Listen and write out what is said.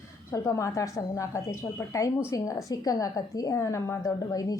ಸ್ವಲ್ಪ ಮಾತಾಡ್ಸಂಗೂ ಆಕತಿ, ಸ್ವಲ್ಪ ಟೈಮು ಸಿಕ್ಕಂಗೆ ಆಕತಿ ನಮ್ಮ ದೊಡ್ಡ ವೈನಿ.